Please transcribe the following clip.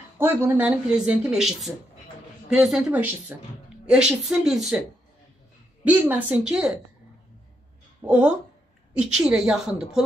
Qoy bunu mənim prezidentim eşitsin. Prezidentim eşitsin. Eşitsin, bilsin. Bilməsin ki, o 2 ilə yaxındır.